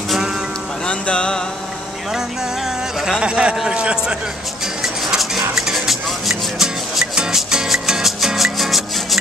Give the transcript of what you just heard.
Para andar. Para andar. Para andar.